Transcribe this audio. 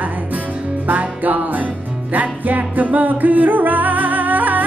By God, that Yakima could ride.